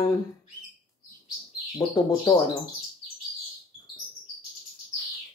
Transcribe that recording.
Buto-buto, ano.